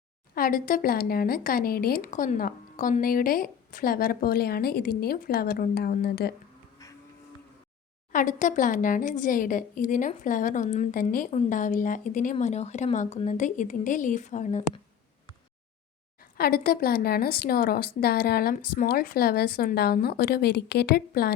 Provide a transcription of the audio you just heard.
അടുത്ത പ്ലാന്റാണ് കനേഡിയൻ കൊന്ന. കൊന്നയുടെ ഫ്ലവർ പോലെയാണ് ഇതിന്റെയും ഫ്ലവർ ഉണ്ടാവുന്നത്. അടുത്ത പ്ലാന്റാണ് ജെയ്ഡ്. ഇതിനും ഫ്ലവർ ഒന്നും തന്നെ ഉണ്ടാവില്ല. ഇതിനെ മനോഹരമാക്കുന്നത് ഇതിന്റെ ലീഫാണ്. അടുത്ത പ്ലാന്റാണ് സ്നോ റോസ്. ധാരാളം സ്മോൾ ഫ്ലവേഴ്സ് ഉണ്ടാവുന്ന ഒരു വെരിക്കേറ്റഡ് പ്ലാന്റ്.